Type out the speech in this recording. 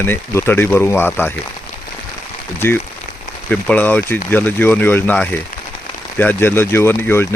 दुथडी भरून वाहत आहे. जी पिंपळगावची जलजीवन योजना आहे, त्या जलजीवन योजने.